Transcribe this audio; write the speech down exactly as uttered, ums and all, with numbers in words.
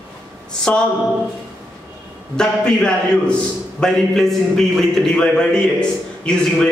Solve that p values by replacing p with dy by dx using.